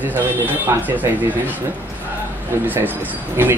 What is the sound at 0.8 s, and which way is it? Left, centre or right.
Speech, right.